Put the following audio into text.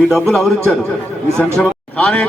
ఈ డబ్బులు ఎవరిచ్చారు? ఈ సంక్షేమ కానీ.